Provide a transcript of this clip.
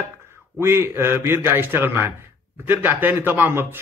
وبيرجع يشتغل معانا. بترجع تاني طبعا ما.